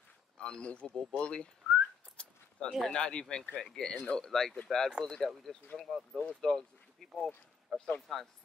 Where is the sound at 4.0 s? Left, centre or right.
Left.